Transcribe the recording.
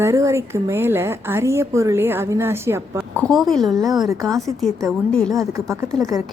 கருவறைக்கு மேலே அரிய பொருளே அவினாசி அப்பா. கோவில் உள்ள ஒரு காசி தீர்த்த உண்டியலும் அதுக்கு பக்கத்தில் இருக்கிற.